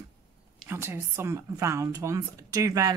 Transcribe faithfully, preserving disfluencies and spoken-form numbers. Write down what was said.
I'll do some round ones. I do rarely